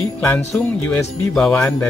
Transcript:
Langsung USB bawaan dari.